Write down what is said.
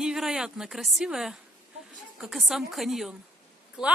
Невероятно красивая, как и сам каньон.